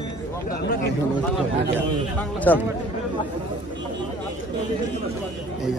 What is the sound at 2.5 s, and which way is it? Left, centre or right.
Speech, centre.